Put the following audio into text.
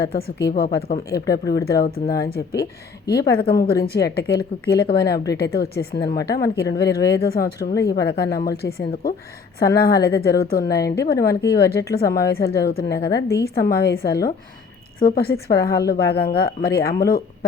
సుఖీభవ పథకం ఎప్పుడెప్పుడు విడుదలవుతుందా అని చెప్పి ఈ పథకం గురించి ఎట్టకేలకు కీలకమైన అప్డేట్ అయితే వచ్చేసిందనమాట. మనకి 2025 సంవత్సరంలో ఈ పథకాన్ని అమలు చేసేందుకు సన్నాహాలు అయితే జరుగుతున్నాయండి. మరి మనకి ఈ బడ్జెట్లో సమావేశాలు జరుగుతున్నాయి కదా, ఈ సమావేశాల్లో సూపర్ 6 పథకాల్లో భాగంగా మరి అమలు.